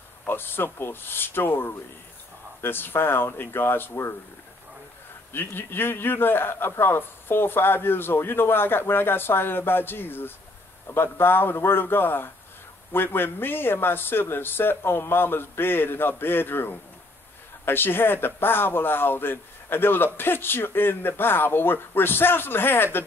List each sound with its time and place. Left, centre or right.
0.3 s a man's voice: left
5.3 s a man's voice: left